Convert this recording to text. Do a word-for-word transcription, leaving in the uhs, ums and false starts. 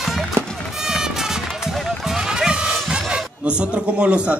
Nosotros como los